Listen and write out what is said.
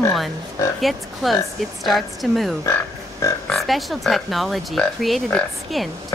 Gets close, it starts to move. Special technology created its skin to